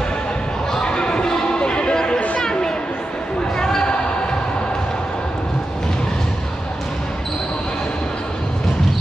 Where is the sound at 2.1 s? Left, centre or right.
Left.